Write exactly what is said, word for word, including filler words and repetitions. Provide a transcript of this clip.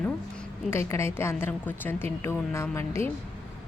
ఇంకా ఇక్కడైతే అందరం కూర్చొని తింటూ ఉన్నామండి.